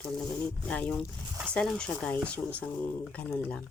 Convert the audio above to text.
Na ganito, yung isa lang siya guys, yung isang ganun lang.